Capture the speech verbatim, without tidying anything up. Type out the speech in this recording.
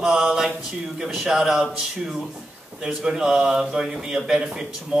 Uh, like to give a shout out to, there's going, uh, going to be a benefit tomorrow.